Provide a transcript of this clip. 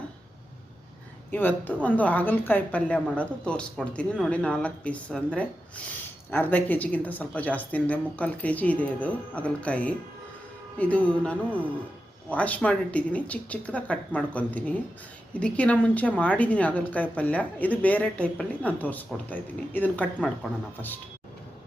ಇವತ್ತು ಒಂದು ಹಾಗಲಕಾಯಿ ಪಲ್ಯ ಮಾಡೋದು ತೋರಿಸ್ಕೊಡ್ತೀನಿ ನೋಡಿ. 4 ಪೀಸ್ ಅಂದರೆ ಅರ್ಧ ಕೆಜಿಗಿಂತ ಸ್ವಲ್ಪ ಜಾಸ್ತಿ ಇದೆ, 3/4 ಕೆಜಿ ಇದೆ ಇದು ಹಾಗಲಕಾಯಿ. ಇದು ನಾನು ವಾಶ್ ಮಾಡಿಟ್ಟಿದ್ದೀನಿ, ಚಿಕ್ಕ ಚಿಕ್ಕದಾಗಿ ಕಟ್ ಮಾಡ್ಕೊತೀನಿ. ಇದಕ್ಕಿಂತ ಮುಂಚೆ ಮಾಡಿದ್ದೀನಿ ಹಾಗಲಕಾಯಿ ಪಲ್ಯ, ಇದು ಬೇರೆ ಟೈಪಲ್ಲಿ ನಾನು ತೋರಿಸ್ಕೊಡ್ತಾ ಇದ್ದೀನಿ. ಇದನ್ನು ಕಟ್ ಮಾಡ್ಕೊಳೋಣ ಫಸ್ಟ್.